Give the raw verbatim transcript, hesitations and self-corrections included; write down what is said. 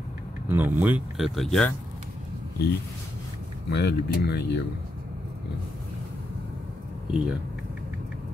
Но мы — это я и моя любимая Ева. И я.